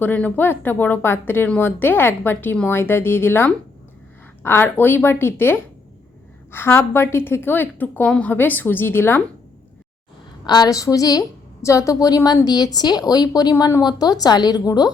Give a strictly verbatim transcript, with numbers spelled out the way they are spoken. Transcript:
করে নেব। একটা বড় পাত্রের মধ্যে এক বাটি ময়দা দিয়ে দিলাম, আর ওই বাটিতে হাফ বাটি থেকেও একটু কম হবে সুজি দিলাম। আর সুজি যত পরিমাণ দিয়েছি ওই পরিমাণ মতো চালের গুঁড়ো।